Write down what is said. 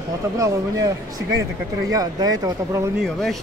Отобрала у меня сигареты, которые я до этого отобрал у нее. Но я